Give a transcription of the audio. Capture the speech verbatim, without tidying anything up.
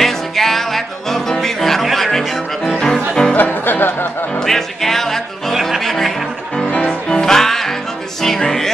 There's a gal at the local beanery. I don't mind being interrupted. There's a gal at the local beanery. Fine hunk of scenery.